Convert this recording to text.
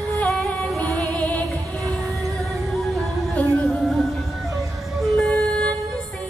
มีคลื่น เหมือนเสี